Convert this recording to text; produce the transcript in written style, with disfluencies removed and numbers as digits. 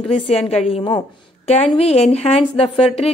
Increase ചെയ്യാൻ കഴിയുമോ? Can we enhance the fertility?